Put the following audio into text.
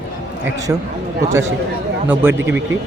185, 90-এর দিকে বিক্রি।